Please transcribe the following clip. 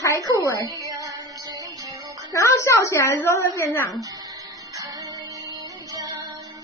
才酷哎！然后笑起来的时候会变这样。